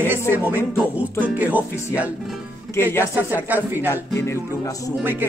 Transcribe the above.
Ese momento justo en que es oficial, que ya se acerca al final, en el que uno asume que